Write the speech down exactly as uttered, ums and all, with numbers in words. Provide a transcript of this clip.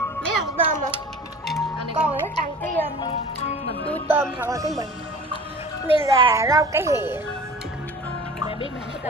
Mấy ăn tôm mà. Con thích ăn cái um, đuôi tôm hoặc là cái mình. Đây là rau cải thìa. Mẹ biết mẹ không thích.